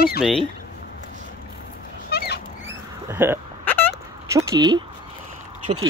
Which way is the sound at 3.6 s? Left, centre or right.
Centre.